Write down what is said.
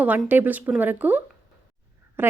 1 table spoon వరకు.